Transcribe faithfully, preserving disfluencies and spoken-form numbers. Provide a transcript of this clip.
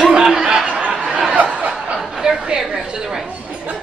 Third paragraph to the right.